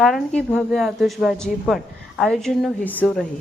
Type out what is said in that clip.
કારણ કે ભવ્ય આતશબાજી પણ આયોજનનો હિસ્સો રહી.